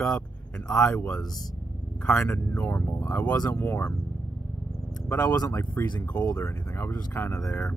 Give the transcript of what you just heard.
Up and I was kind of normal. I wasn't warm, but I wasn't like freezing cold or anything. I was just kind of there.